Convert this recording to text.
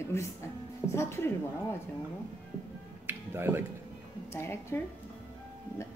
울산. 사투리를 뭐라고 하지, 영어로? Dialect. Director?